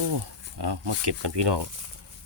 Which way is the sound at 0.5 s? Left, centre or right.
Right.